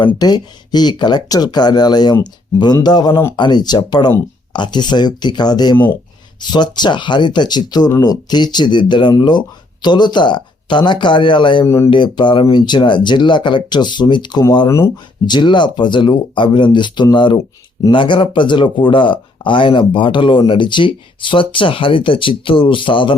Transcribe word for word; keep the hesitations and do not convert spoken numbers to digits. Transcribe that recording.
అంటే ఈ కలెక్టర్ కార్యాలయం బృందావనం అని చెప్పడం అతిశయోక్తి కాదేమో. స్వచ్ఛ హరిత చిత్తూరును తీర్చిదిద్దడంలో తొలుత తన కార్యాలయం నుండే ప్రారంభించిన జిల్లా కలెక్టర్ సుమిత్ కుమార్ను జిల్లా ప్రజలు అభినందిస్తున్నారు. నగర ప్రజలు కూడా ఆయన బాటలో నడిచి స్వచ్ఛ హరిత చిత్తూరు సాధన.